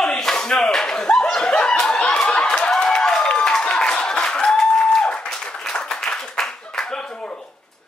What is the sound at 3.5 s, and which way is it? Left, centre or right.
Applause, centre.